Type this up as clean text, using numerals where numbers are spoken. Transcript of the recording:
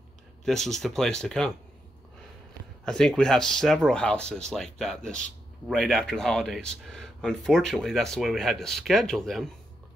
This is the place to come. I think we have several houses like that this right after the holidays. Unfortunately, that's the way we had to schedule them.